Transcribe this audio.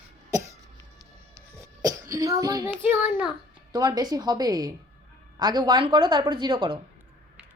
আমার বেশি হয় না। তোমার বেশি হবে। আগে 1 করো, তারপরে 0 করো।